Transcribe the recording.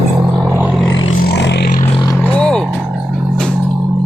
โอ้